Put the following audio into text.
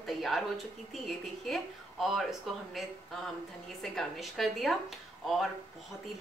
तैयार हो चुकी थी, ये देखिए। और इसको हमने धनिए से गार्निश कर दिया और बहुत ही।